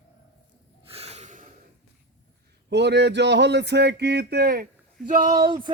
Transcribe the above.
ওরে জল সেকিতে জল।